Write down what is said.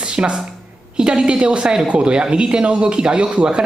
します。左手で押さえるコードや右手の動きがよくわから